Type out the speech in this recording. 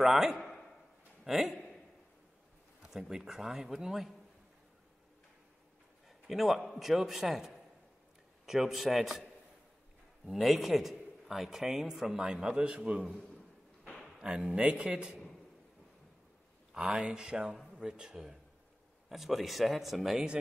Cry? Eh? I think we'd cry, wouldn't we? You know what Job said? Job said, "Naked I came from my mother's womb, and naked I shall return." That's what he said. It's amazing.